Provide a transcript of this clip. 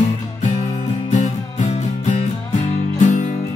(no speech)